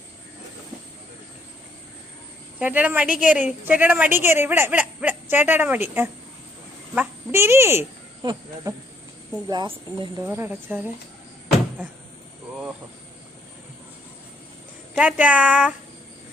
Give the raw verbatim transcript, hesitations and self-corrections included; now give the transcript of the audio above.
ചേട്ടയുടെ മടി കയറി, ചേട്ടയുടെ മടി കയറി. ഇവിടെ ഇവിടെ ഇവിടെ, ചേട്ടയുടെ മടി. ആ. വാ, ഇവിടെ ഇരി. Glass door അടച്ചാലേ. ടാറ്റാ.